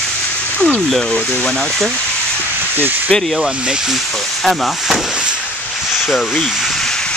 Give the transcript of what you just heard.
Hello everyone out there. This video I'm making for Emma Cherie.